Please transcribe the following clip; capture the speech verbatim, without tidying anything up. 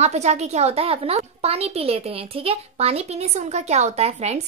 पे जाके क्या होता है, अपना पानी पी लेते हैं, ठीक है। पानी पीने से उनका क्या होता है फ्रेंड्स,